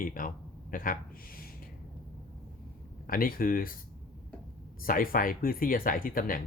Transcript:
บเอานะครับ อันนี้คือ สายไฟเพื่อที่จะใส่ที่ตำแหน่ง